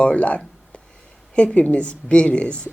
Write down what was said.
Hepimiz biriz.